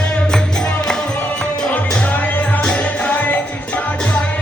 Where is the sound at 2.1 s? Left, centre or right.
Left.